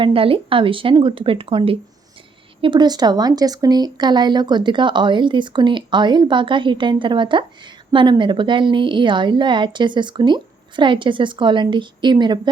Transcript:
ఉండాలి. ఆ విషయాన్ని గుర్తుపెట్టుకోండి. ఇప్పుడు స్టవ్ ఆన్ చేసుకుని కళాయిలో కొద్దిగా ఆయిల్ తీసుకుని ఆయిల్ బాగా హీట్ అయిన తర్వాత మనం మిరపకాయలని ఈ ఆయిల్లో యాడ్ చేసేసుకుని ఫ్రై చేసేసుకోవాలండి. ఈ మిరపకాయ.